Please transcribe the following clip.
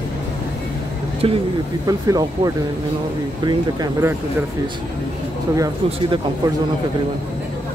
Actually, people feel awkward when we bring the camera to their face. So we have to see the comfort zone of everyone.